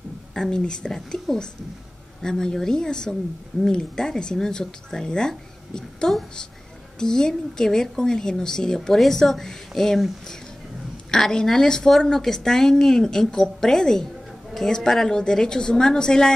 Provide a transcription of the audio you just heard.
Administrativos. La mayoría son militares, y no en su totalidad, y todos tienen que ver con el genocidio. Por eso, Arenales Forno, que está en COPREDE, que es para los derechos humanos, él ha